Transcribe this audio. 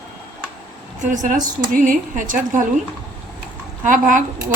तर जरा सुरीने ह्याच्यात घालून हा भाग.